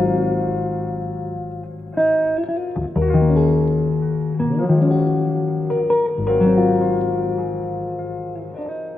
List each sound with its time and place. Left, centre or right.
0.0 s music: centre
2.0 s music: centre
3.3 s music: left